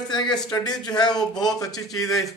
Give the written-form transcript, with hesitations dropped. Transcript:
हैं कि स्टडीज जो है वो बहुत अच्छी चीज़ है।